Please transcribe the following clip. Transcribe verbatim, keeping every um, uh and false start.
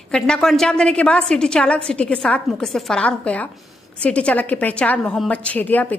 घटना को अंजाम देने के बाद सिटी चालक सिटी के साथ मौके से फरार हो गया। सिटी चालक की पहचान मोहम्मद छेदिया।